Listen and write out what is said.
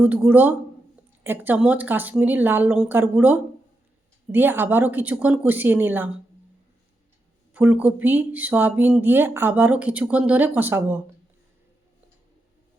হলুদ গুঁড়ো, 1 চামচ কাশ্মীরি লাল লঙ্কার গুঁড়ো দিয়ে আবারও কিছুক্ষণ কষিয়ে নিলাম। ফুলকপি, সয়াবিন দিয়ে আবারও কিছুক্ষণ ধরে কষাবো।